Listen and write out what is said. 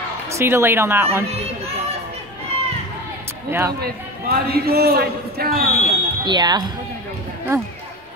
See the lead on that one. Yeah. Yeah.